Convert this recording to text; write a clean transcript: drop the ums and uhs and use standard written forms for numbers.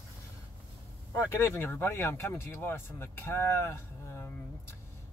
Right, good evening everybody. I'm coming to you live from the car.